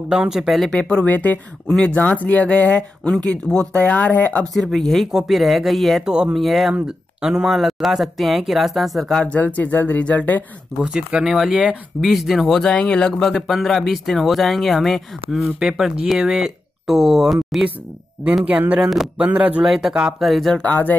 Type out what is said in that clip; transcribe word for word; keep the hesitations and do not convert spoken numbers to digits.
Lockdown से पहले paper हुए थे उन्हें जांच लिया गया है, उनकी वो तैयार है, अब सिर्फ यही कॉपी रह गई है। तो अब यह हम अनुमान लगा सकते हैं कि राजस्थान सरकार जल्द से जल्द रिजल्ट घोषित करने वाली है। बीस दिन हो जाएंगे, लगभग पंद्रह बीस दिन हो जाएंगे हमें पेपर दिए हुए, तो हम बीस दिन के अंदर अंदर पंद्रह जुलाई तक आपका रिजल्ट आ जाए।